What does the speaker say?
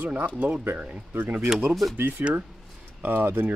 Those are not load bearing. They're going to be a little bit beefier than your